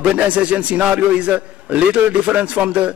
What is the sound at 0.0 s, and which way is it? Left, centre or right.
A man's voice, right.